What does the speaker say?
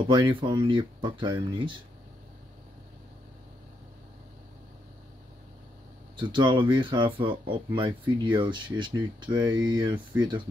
Op een of andere manier pakt hij hem niet. Totale weergave op mijn video's is nu 42.